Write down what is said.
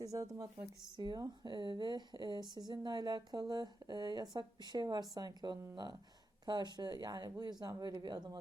Size adım atmak istiyor ve sizinle alakalı yasak bir şey var sanki onunla karşı. Yani bu yüzden böyle bir adım.